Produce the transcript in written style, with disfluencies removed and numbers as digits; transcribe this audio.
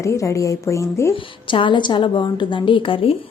Ready అయిపోయింది. చాలా చాలా బాగుంటుందండి ఈ కర్రీ.